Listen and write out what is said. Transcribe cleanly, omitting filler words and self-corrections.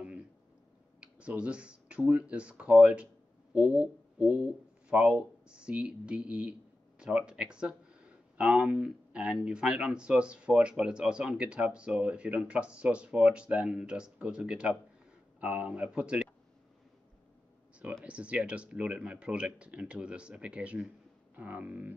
So this tool is called oovcde.exe, and you find it on SourceForge, but it's also on GitHub. So if you don't trust SourceForge, then just go to GitHub. I put the link. So as you see, I just loaded my project into this application.